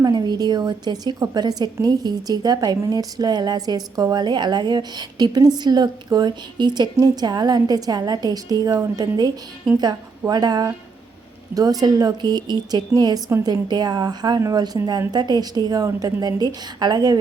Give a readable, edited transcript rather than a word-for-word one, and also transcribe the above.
మన వీడియో వచ్చేసి కొబ్బరి చట్నీ ఈజీగా 5 మినిట్స్లో ఎలా చేసుకోవాలి, అలాగే టిఫిన్స్లో ఈ చట్నీ చాలా అంటే చాలా టేస్టీగా ఉంటుంది. ఇంకా వడ దోశల్లోకి ఈ చట్నీ వేసుకుని తింటే ఆహా అనవలసింది, అంత టేస్టీగా ఉంటుందండి. అలాగే.